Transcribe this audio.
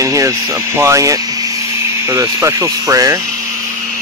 And here's applying it with a special sprayer.